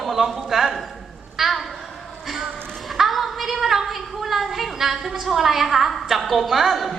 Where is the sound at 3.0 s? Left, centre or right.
Centre.